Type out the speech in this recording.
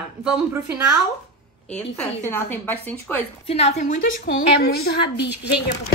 Vamos pro final? Eita, final tem bastante coisa. Final tem muitas contas. É muito rabisco. Gente, é porque